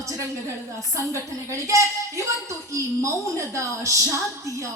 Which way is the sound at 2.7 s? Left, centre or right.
Right.